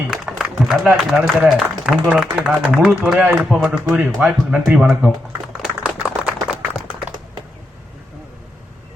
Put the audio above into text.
நல்லாட்சி நடத்திட உங்களுக்கு நாங்கள் முழு துணையாக இருப்போம் என்று கூறி வாய்ப்புக்கு நன்றி, வணக்கம்.